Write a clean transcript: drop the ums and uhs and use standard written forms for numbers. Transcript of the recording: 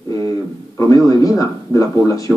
Promedio de vida de la población.